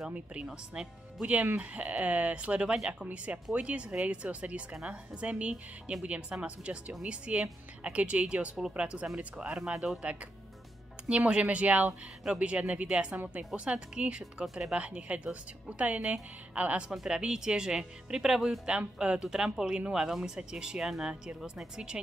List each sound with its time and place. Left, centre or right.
0.1 s speech: centre
0.5 s speech: centre
1.2 s speech: right
11.1 s speech: centre
13.1 s speech: right
14.4 s speech: centre
14.7 s speech: centre
16.9 s speech: centre
18.7 s speech: centre